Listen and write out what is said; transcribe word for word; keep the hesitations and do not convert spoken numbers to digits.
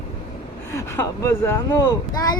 আব্বা জানো। তাহলে।